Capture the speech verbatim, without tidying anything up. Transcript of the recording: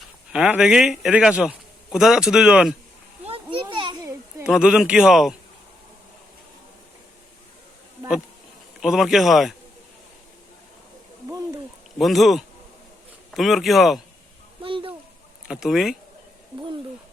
হ্যাঁ, দেখি এদিকে আসো। কোথায় যাচ্ছ দুজন? তোমরা দুজন কি হও? ও- ও তোমার কি হয়? বন্ধু। বন্ধু। তুমি ওর কি হও? বন্ধু। আর তুমি? বন্ধু।